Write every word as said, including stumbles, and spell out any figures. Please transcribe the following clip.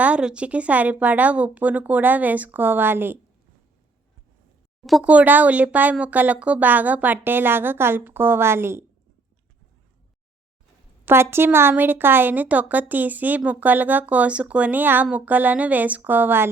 రుచికి సరిపడా ఉప్పును కూడా వేసుకోవాలి. ఉప్పు కూడా ఉల్లిపాయ ముక్కలకు బాగా పట్టేలాగా కలుపుకోవాలి. పచ్చి మామిడికాయని తొక్క తీసి ముక్కలుగా కోసుకొని ఆ ముక్కలను వేసుకోవాలి.